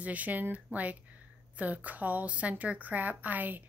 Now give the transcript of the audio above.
Like the call center crap. I